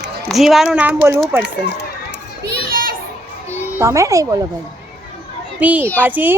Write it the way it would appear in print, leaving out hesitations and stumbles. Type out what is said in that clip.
જીવાનું નામ બોલવું પડશે. તમે નહીં બોલો ભાઈ. પી પછી.